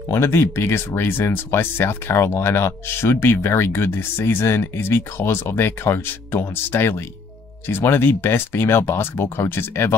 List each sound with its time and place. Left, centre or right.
0.1 s speech: left